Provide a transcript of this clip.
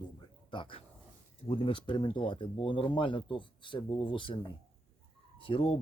Добре. Так, будемо експериментувати, бо нормально то все було восени. Сіроп.